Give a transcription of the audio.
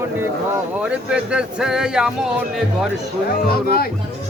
ঘর বেঁধেছে এমন ঘর শূন্য রূপ।